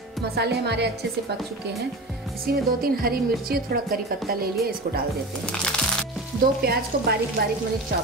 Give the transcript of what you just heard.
मसाले हमारे अच्छे से पक चुके हैं। इसी में 2-3 हरी मिर्ची और थोड़ा करी पत्ता ले लिया, इसको डाल देते हैं। 2 प्याज को बारीक बारीक मैंने चॉप।